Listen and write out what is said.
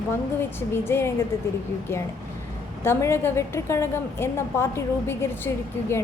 പങ്കുവെച്ച് വിജയ് രംഗത്തെത്തിയിരിക്കുകയാണ്. തമിഴക വെട്രിക്കഴകം എന്ന പാർട്ടി രൂപീകരിച്ചിരിക്കുകയാണ്.